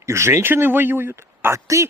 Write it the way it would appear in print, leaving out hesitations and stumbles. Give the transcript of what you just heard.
И женщины воюют. А ты